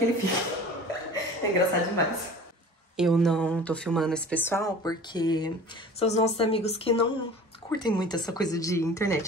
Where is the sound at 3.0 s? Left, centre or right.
Centre.